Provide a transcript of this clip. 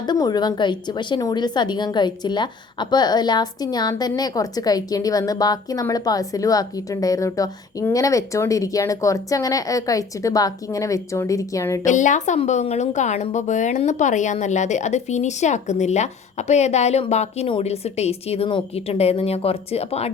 അത് മുഴുവൻ കഴിച്ചു. പക്ഷേ നൂഡിൽസ് അധികം കഴിച്ചില്ല. അപ്പോൾ ലാസ്റ്റ് ഞാൻ തന്നെ കുറച്ച് കഴിക്കേണ്ടി വന്ന് ബാക്കി നമ്മൾ പാഴ്സലും ആക്കിയിട്ടുണ്ടായിരുന്നു കേട്ടോ. ഇങ്ങനെ വെച്ചോണ്ടിരിക്കുകയാണ്. കുറച്ചങ്ങനെ കഴിച്ചിട്ട് ബാക്കി ഇങ്ങനെ വെച്ചോണ്ടിരിക്കുകയാണ് കേട്ടോ. എല്ലാ സംഭവങ്ങളും കാണുമ്പോൾ വേണമെന്ന് പറയാന്നല്ലാതെ അത് ഫിനിഷ് ആക്കുന്നില്ല. അപ്പോൾ ഏതായാലും ബാക്കി നൂഡിൽസ് ടേസ്റ്റ് ചെയ്ത് നോക്കിയിട്ടുണ്ടായിരുന്നു ഞാൻ കുറച്ച്. അപ്പോൾ.